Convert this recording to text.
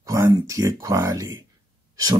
Quanti e quali sono